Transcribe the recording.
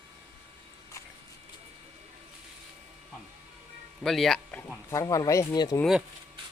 บ่เหลีย ทางฮ้อนไว้ มีถุงมือ